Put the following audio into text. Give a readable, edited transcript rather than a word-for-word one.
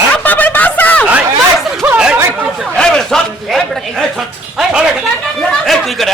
আব্বা, আমার বাঁচাও। এই, এই, এই, বেটা, সর। এই, সর। সর এখান থেকে। এই, তুই কেডা?